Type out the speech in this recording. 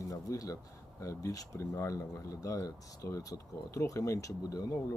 На вигляд більш преміально виглядає 100%. Трохи менше буде оновлювати.